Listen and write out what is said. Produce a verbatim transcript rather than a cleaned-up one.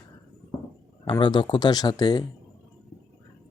আমরা দক্ষতার সাথে।